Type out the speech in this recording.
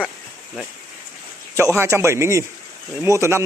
Đấy. Chậu 270.000. Mua từ năm.